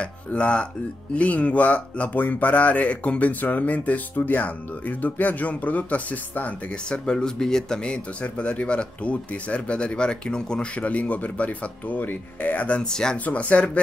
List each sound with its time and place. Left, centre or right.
0.0 s speech: left
6.7 s speech: centre
12.9 s speech: centre
13.2 s speech: left